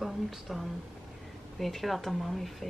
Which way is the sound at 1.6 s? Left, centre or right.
Centre.